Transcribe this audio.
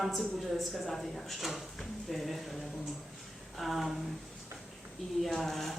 Це буде сказати, якщо ви виграли або ні. І